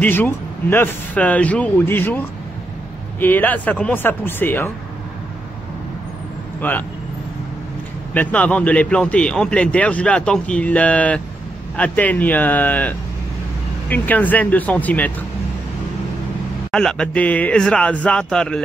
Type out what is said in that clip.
10 jours, 9 jours ou 10 jours. Et là, ça commence à pousser, hein. Voilà. Maintenant, avant de les planter en pleine terre, je vais attendre qu'ils atteignent une quinzaine de centimètres. هلا بدي ازرع الزعتر.